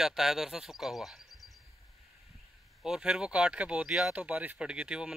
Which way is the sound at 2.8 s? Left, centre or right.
Centre.